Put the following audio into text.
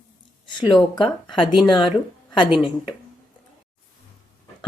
ಶ್ಲೋಕ 16, 18.